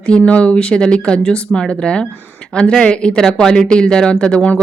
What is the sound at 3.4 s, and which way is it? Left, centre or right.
Speech, centre.